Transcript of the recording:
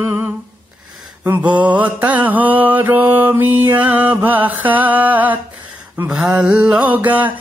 বতাহৰ মিয়া ভাষাত ভাল লগা।